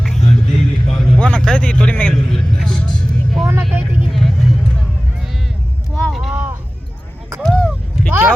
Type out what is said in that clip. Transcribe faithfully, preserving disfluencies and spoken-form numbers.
And Devi Parvati ಬೋನ ಕೈ ತೆಗಿ ತೊಡಿ ಮ್ಯಾಗಿನ. Ever witnessed. ಫೋನ ಕೈ ತೆಗಿ. ವಾವ್. ಈ.